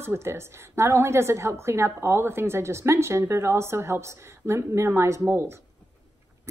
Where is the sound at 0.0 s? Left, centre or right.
Right.